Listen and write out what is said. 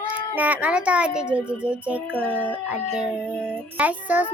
Nak mana tahu ada JJJJ ke ada. So.